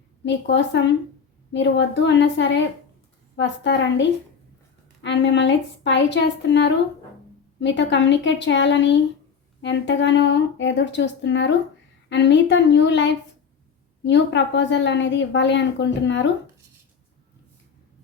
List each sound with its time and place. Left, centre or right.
0.3 s a woman's voice: left
5.0 s a woman's voice: left